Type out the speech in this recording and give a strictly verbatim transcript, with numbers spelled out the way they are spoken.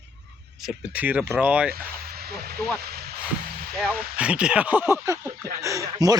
เสร็จเป็นที่เรียบร้อย จวด แก้ว แก้ว หมด